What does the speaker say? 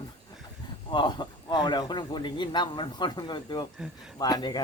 เว้าแล้วคนพูดได้ยินนำมันบ่ลงยูทูบ บาดนี้ก็